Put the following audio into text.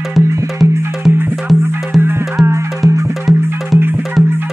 (no speech)